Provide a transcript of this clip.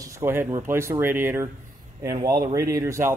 Just go ahead and replace the radiator. And while the radiator's out